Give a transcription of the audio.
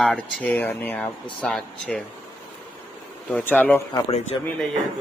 દાળ છે અને આ શાક છે. તો ચાલો, આપણે જમી લઈએ.